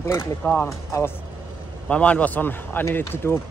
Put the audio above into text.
Completely calm. My mind was on, I needed to do.